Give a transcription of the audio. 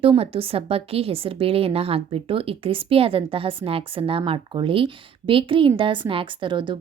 ಮತ್ತು ಸಬ್ಬಕ್ಕಿ ಹೆಸರುಬೇಳೆಯನ್ನು ಹಾಕಿಬಿಟ್ಟು ಈ ಕ್ರಿಸ್ಪಿಯಾದಂತಹ ಸ್ನ್ಯಾಕ್ಸನ್ನು ಮಾಡ್ಕೊಳ್ಳಿ. ಬೇಕ್ರಿಯಿಂದ ಸ್ನ್ಯಾಕ್ಸ್ ತರೋದು.